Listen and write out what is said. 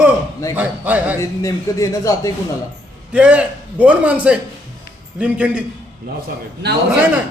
नाही का? हाय, हाय, हाय. ते नेमकं देणं जातंय कुणाला? ते दोन माणसं आहेत लिमखिंडीत. नाव सांगायचं. नाही नाही.